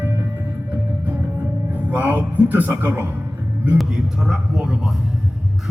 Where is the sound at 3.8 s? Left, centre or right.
Centre.